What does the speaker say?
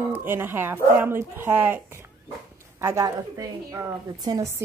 2.5 family pack. I got a thing of the Tennessee.